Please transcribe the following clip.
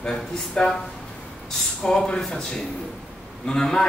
L'artista scopre facendo, non ha mai